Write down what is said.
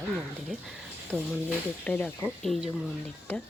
মন্দিরে। তো মন্দিরের গেটটাই দেখো, এই যে মন্দিরটা।